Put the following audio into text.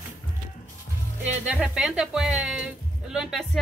De repente pues lo empecé.